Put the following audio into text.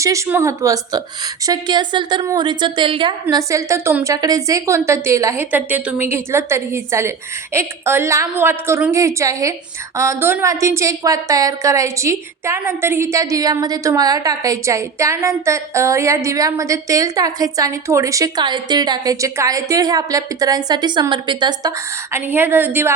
विशेष महत्त्व असतं. शक्य असेल तर मोहरीचं तेल घ्या, नसेल तर तुमच्याकडे जे कोणतं तेल आहे तर ते तुम्ही घेतलं तरीही चालेल. एक लांब वात करून घ्यायची आहे. दोन वातींची एक वात तयार करायची. त्यानंतर ही त्या दिव्यामध्ये तुम्हाला टाकायची आहे. त्यानंतर या दिव्यामध्ये तेल टाकायचं आणि थोडेसे काळे तीळ टाकायचे. काळे तीळ हे आपल्या पितरांसाठी समर्पित असतात आणि हे दिवा.